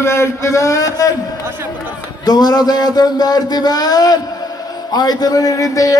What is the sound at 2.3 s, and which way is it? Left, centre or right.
Speech, left.